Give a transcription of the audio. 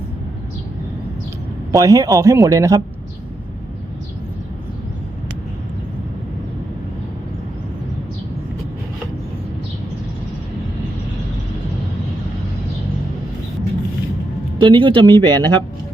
ปล่อยให้ออกให้หมดเลยนะครับ ตัวนี้ก็จะมีแหวนนะครับ